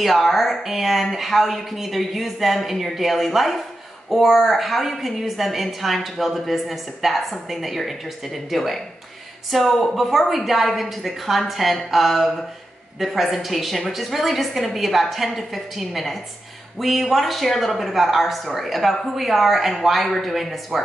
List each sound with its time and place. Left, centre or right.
0.0 s a woman's voice: centre